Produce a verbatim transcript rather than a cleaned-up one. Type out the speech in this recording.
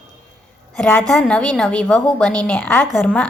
રાધા નવી નવી વહુ બનીને આ ઘરમાં.